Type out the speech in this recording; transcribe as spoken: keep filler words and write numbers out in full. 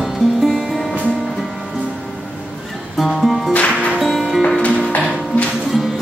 (no speech)